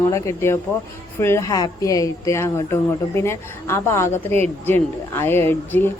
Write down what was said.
കൂടെ കിട്ടിയപ്പോൾ full happy ആയിട്ട് അങ്ങോട്ടും ഇങ്ങോട്ടും. പിന്നെ ആ ഭാഗത്തൊരു എഡ്ജുണ്ട്, ആ എഡ്ജിൽ.